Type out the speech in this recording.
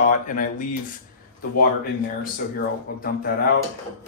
And I leave the water in there. So here I'll dump that out.